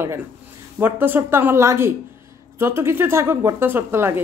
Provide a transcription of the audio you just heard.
লাগে না। ভর্তা সর্তা আমার লাগে, যত কিছু থাকুক ভর্তা সর্তা লাগে।